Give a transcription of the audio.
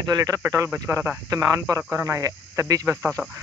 2 litre petrol बच कर था तो मैं ऑन पर करना है तब बीच बसता सो।